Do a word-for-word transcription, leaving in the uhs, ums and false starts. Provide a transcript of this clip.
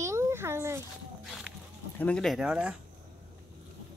Hơn này. Thế mình cứ để đó đã.